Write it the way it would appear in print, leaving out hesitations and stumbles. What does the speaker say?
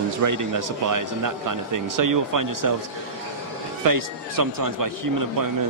Raiding their supplies and that kind of thing. So you'll find yourselves faced sometimes by human opponents.